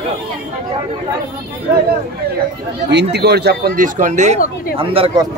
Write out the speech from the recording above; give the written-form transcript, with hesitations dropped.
ఇంటికి ఒకటి చెప్పని తీసుకోండి, అందరికి వస్తుంది.